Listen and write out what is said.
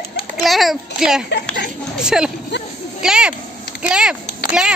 Clap, clap. चलो, clap, clap, clap.